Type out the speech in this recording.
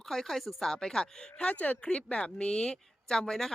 ค่อยๆศึกษาไปค่ะ ถ้าเจอคลิปแบบนี้จำไว้นะคะ